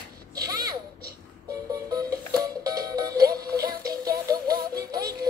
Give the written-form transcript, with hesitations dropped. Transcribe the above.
Count. Let's count together while we wait.